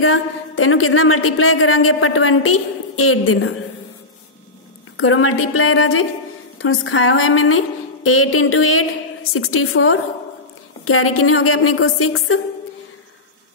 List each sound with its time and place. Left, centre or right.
0.0 s a woman's voice: left
4.9 s a woman's voice: left